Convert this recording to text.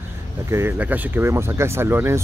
La calle que vemos acá es San Lorenzo.